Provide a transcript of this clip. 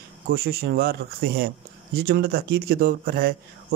गोशो शनिवार रखते हैं। ये जुमला ताकीद के तौर पर है।